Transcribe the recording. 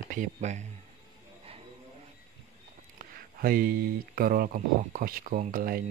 ភាពបាទហើយក៏រាល់កំហុសខុសឆ្គងកន្លែង។